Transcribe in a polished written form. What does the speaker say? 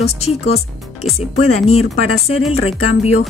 Los chicos que se puedan ir para hacer el recambio.